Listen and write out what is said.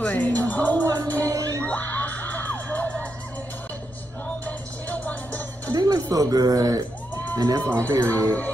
They look so good. And that's on period.